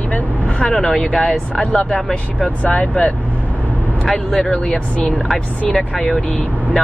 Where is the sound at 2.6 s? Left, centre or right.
Left.